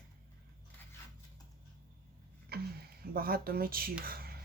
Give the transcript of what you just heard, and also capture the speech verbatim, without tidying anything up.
Багато мечів.